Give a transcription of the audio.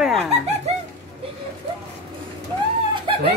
À.